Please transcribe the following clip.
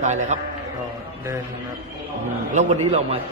ไตล์อะไรครับ ก็เดินครับ แล้ววันนี้เรามา